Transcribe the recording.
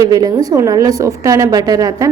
விழுங்கும். ஸோ நல்ல சாஃப்டான பட்டராக தான்.